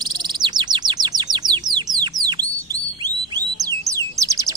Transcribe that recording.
(no speech)